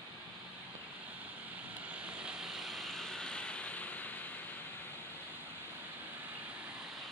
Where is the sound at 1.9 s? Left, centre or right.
Centre; by 4.2 s left.